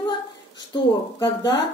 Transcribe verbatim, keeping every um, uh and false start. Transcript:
Что когда.